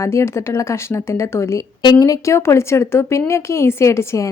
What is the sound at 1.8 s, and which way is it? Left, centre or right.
Speech, left.